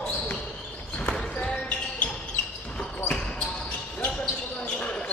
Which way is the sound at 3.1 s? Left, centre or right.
Centre.